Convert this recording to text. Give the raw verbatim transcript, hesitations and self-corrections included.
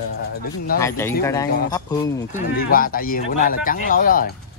Đứng nói hai chị người ta đang thắp hương mình đi qua, tại vì bữa nay là trắng lối rồi.